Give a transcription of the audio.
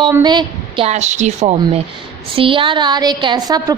Form में? Cash की form में। CRR एक ऐसा।